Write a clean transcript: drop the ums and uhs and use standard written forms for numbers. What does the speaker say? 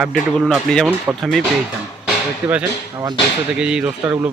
Update বলুন আপনি যেমন প্রথমেই পেয়ে যান। দেখতে পাচ্ছেন আমার 150 থেকে এই রোস্টারগুলো।